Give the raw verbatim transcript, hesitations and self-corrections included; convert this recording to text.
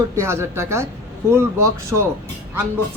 হাজার টাকায় full box সহ আনবক্স।